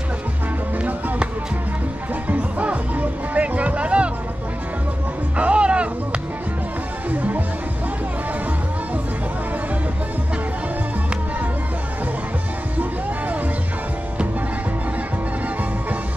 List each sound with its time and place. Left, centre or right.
2.2 s music: right
5.4 s music: right
7.1 s music: right